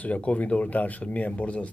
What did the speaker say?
Hogy a Covid oltás, hogy milyen borzasztó.